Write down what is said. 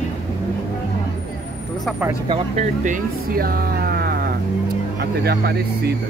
Toda essa parte aqui, ela pertence à TV Aparecida.